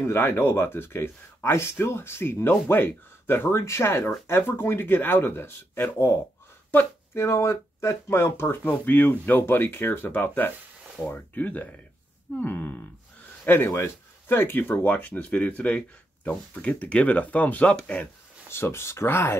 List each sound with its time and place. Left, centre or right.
0.0 s speech: left
6.7 s a sound: left
7.2 s speech: left; by 18.0 s centre
18.5 s speech: left